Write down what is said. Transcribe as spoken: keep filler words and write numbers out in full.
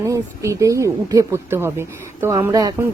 স্পিডেই উঠে পড়তে হবে। তো আমরা এখন।